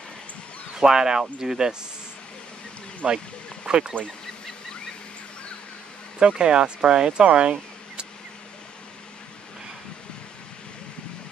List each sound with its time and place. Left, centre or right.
0.7 s speech: centre
3.0 s speech: centre
6.1 s speech: right